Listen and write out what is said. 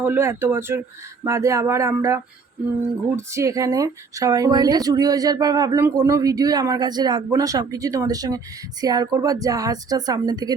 হলো। এত বছর বাদে আবার আমরা ঘুরছি এখানে সবাই মিলে। চুরি হয়ে যাওয়ার পর ভাবলাম কোনো ভিডিওই আমার কাছে রাখবো না, সব কিছু তোমাদের সঙ্গে শেয়ার করবো। আর জাহাজটা সামনে থেকে।